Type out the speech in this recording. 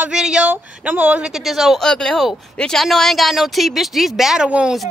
Video. Them hoes look at this old ugly hoe. Bitch, I know I ain't got no teeth, bitch. These battle wounds.